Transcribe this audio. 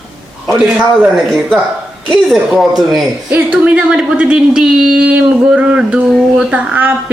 ওটি খাওয়া যায় নাকি? তা কি যে কও তুমি। এই তুমি যে আমার প্রতিদিন ডিম, গরুর দুধ, আপেল।